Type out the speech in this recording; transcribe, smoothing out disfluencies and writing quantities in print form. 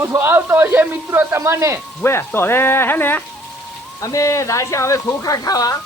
આવતો છે મિત્રો તમને. વે તો હવે હે ને અમે રાશા હવે ચોખા ખાવા.